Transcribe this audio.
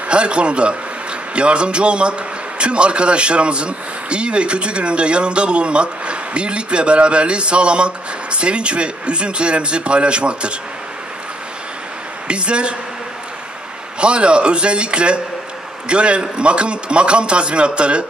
Her konuda yardımcı olmak, tüm arkadaşlarımızın iyi ve kötü gününde yanında bulunmak, birlik ve beraberliği sağlamak, sevinç ve üzüntülerimizi paylaşmaktır. Bizler hala özellikle görev, makam tazminatları,